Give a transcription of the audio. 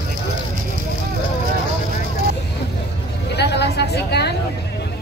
Kita telah saksikan.